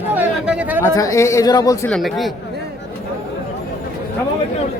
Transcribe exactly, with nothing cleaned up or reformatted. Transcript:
আচ্ছা, এ এ জোড়া বলছিলেন নাকি?